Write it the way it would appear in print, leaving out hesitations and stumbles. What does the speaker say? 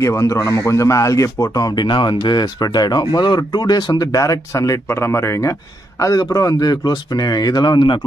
வந்துடும். நம்ம கொஞ்சமாக ஆல்கே போட்டோம் அப்படின்னா வந்து ஸ்ப்ரெட் ஆகிடும். முதல் ஒரு 2 டேஸ் வந்து டைரக்ட் சன்லைட் படுற மாதிரி வைங்க. அதுக்கப்புறம் வந்து க்ளோஸ் பண்ணி வைங்க. இதெல்லாம் வந்து நான்